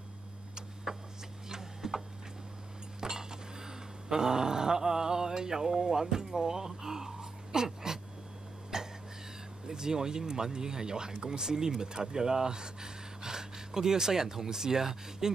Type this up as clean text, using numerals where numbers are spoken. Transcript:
啊！又揾我。你知我英文已經係有限公司 limited 㗎啦。嗰幾個西人同事啊，英。